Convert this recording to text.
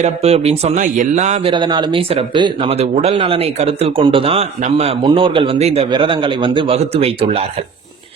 சிறப்பு அப்படின்னு சொன்னா எல்லா விரத நாளுமே சிறப்பு. நமது உடல் நலனை கருத்தில் கொண்டுதான் நம்ம முன்னோர்கள் வந்து இந்த விரதங்களை வந்து வகுத்து வைத்துள்ளார்கள்.